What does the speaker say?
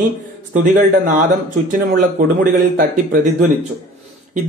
സ്തുതികളുടെ നാദം ചുറ്റിനുമുള്ള കൊടുമുടികളിൽ തട്ടി പ്രതിധ്വനിച്ചു.